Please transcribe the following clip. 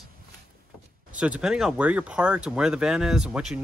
So depending on where you're parked and where the van is and what you